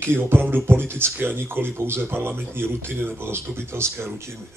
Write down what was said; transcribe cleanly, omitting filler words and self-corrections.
Opravdu politické a nikoli pouze parlamentní rutiny nebo zastupitelské rutiny.